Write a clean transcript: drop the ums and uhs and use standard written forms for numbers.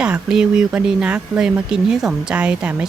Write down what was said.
จากรีวิวกันดีนัก เลยมากินให้สมใจแต่ไม่